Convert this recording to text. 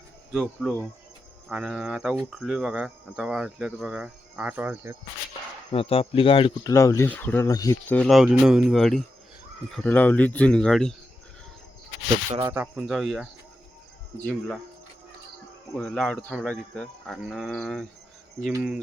झोपलो आणि आता उठलोय बघा. आता वाजल्यात बघा, 8 वाजल्यात. आता आपली गाडी कुठं लावली? पुढं इथं लावली नवीन गाडी, पुढं लावली जुनी गाडी. तर चला, आता आपण जाऊया जिमला. लाडू थांबला तिथं आणि जिम.